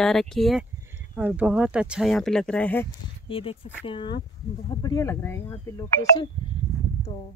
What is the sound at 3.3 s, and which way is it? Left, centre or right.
Speech, left.